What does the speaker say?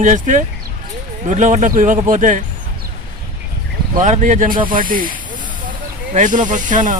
చేస్తే దొడ్ల వడ్లకు ఇవ్వకపోతే భారతీయ జనతా పార్టీ రైతుల పక్షాన.